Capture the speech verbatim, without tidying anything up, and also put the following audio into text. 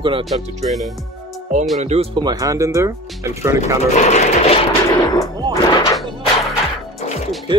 I'm gonna attempt to drain it. All I'm gonna do is put my hand in there and turn the counter. Oh, what the hell? Stupid.